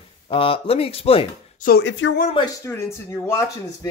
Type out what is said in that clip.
Let me explain. So if you're one of my students and you're watching this video,